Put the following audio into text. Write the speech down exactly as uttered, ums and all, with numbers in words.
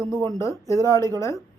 നിന്നുകൊണ്ട് എതിരാളികളെ.